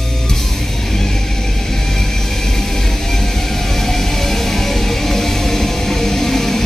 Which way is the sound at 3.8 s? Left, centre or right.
Centre.